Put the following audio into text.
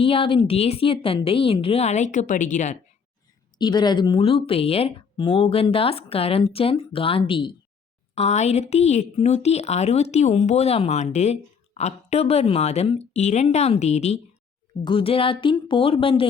இந்தியாவின் தேசிய தந்தை என்று அழைக்கப்படுகிறார். இவரது முழு பெயர் மோகன்தாஸ் கரம்சந்த் காந்தி. 1869ஆம் ஆண்டு அக்டோபர் மாதம் 2ஆம் தேதி குஜராத்தின் போர்பந்தர்.